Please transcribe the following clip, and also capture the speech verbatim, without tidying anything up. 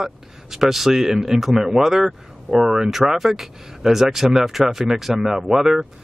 Especially in inclement weather or in traffic, as X M Nav traffic and X M Nav weather.